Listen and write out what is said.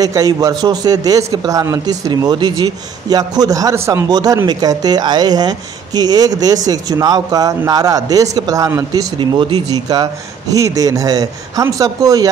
कई वर्षों से देश के प्रधानमंत्री श्री मोदी जी या खुद हर संबोधन में कहते आए हैं कि एक देश एक चुनाव का नारा देश के प्रधानमंत्री श्री मोदी जी का ही then है। हम सबको।